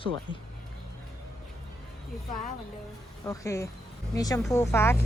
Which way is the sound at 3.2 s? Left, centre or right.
Centre.